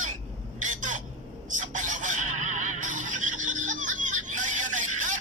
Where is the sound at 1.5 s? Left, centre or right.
Right.